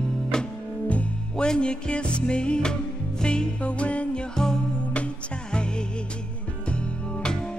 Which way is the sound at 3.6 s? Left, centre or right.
Left.